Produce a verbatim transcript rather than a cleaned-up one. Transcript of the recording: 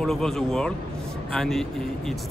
All over the world, and it, it's.